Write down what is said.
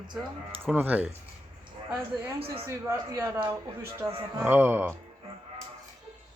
কোনো থাই? আর এমসিসি বা ইয়ারা অফিসটা আছে না। ও।